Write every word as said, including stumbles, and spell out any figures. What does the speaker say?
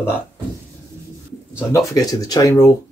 That. So not forgetting the chain rule.